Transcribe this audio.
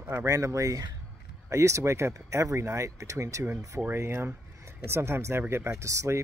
Randomly, I used to wake up every night between 2 and 4 a.m. and sometimes never get back to sleep.